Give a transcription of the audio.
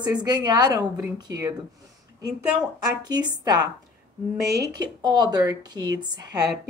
Vocês ganharam o brinquedo. Então, aqui está Make Other Kids Happy.